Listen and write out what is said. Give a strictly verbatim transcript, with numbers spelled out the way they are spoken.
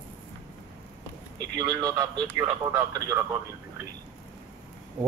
If you will not update your account, after your account will be freeze.